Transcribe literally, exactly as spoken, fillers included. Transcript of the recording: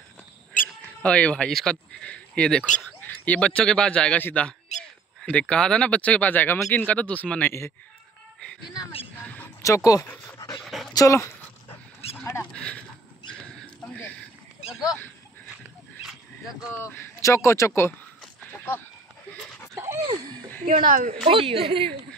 अरे भाई इसका ये देखो, ये बच्चों के पास जाएगा सीधा। देख कहा था ना बच्चों के पास जाएगा, मैं कि इनका तो दुश्मन है ये। चोको चलो। चोको चोको क्यों ना वीडियो।